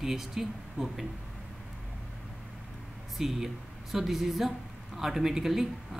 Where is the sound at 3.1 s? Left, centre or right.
Centre.